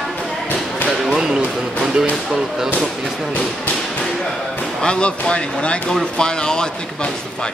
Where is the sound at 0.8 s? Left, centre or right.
Centre.